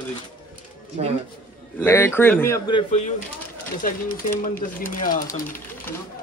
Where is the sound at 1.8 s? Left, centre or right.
Centre; by 5.2 s left.